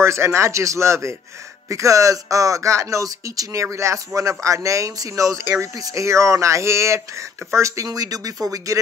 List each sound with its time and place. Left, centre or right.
0.0 s speech: right